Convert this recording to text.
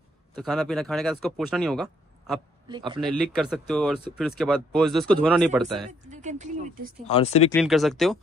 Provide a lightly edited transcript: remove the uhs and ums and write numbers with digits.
तो खाना पीना खाने का उसको पोंछना नहीं होगा, आप अपने लिक कर सकते हो और फिर उसके बाद पोंछ दो, उसको धोना नहीं पड़ता है। You can clean with this thing. और उससे भी क्लीन कर सकते हो।